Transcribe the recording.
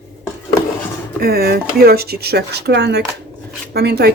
W ilości 3 szklanek. Pamiętajcie,